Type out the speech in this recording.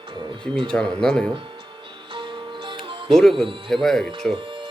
힘이 잘 안 나네요. 노력은 해봐야겠죠.